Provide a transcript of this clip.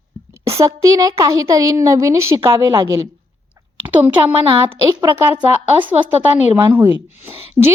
सक्तीने काहीतरी नवीन शिकावे लागेल. तुमच्या मनात एक प्रकारचा अस्वस्थता निर्माण होईल, जी.